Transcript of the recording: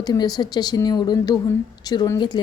कोथिंबीर स्वच्छ अशी निवडून धुवून चिरून घेतली.